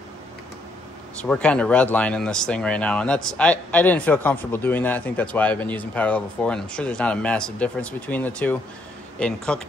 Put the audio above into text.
So we're kind of redlining this thing right now, and that's, I didn't feel comfortable doing that. I think that's why I've been using power level 4, and I'm sure there's not a massive difference between the two in cook